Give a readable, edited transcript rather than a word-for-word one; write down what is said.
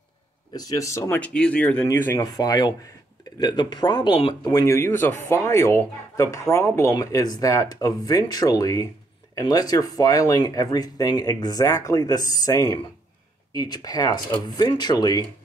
It's just so much easier than using a file. The problem when you use a file, the problem is that eventually, unless you're filing everything exactly the same each pass, eventually